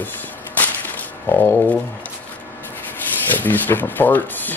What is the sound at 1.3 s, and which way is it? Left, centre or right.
Speech, left.